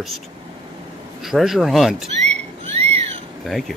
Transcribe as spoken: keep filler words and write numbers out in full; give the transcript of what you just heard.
Treasure hunt. Thank you.